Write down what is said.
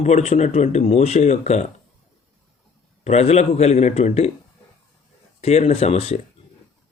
పడుచున్నటువంటి మోషే యొక్క ప్రజలకు కలిగినటువంటి తీరని సమస్య.